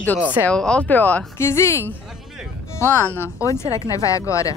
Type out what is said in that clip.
Meu Deus do céu, ó o B.O. Guizinho. Mano, onde será que nós vai agora?